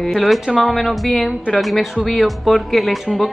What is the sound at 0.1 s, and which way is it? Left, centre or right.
A woman's voice, centre.